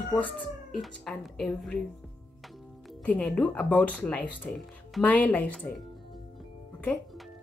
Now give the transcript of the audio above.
Post each and every thing I do about lifestyle, my lifestyle, okay?